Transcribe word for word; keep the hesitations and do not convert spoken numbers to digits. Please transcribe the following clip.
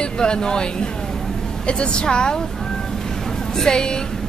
But annoying. It's a child saying.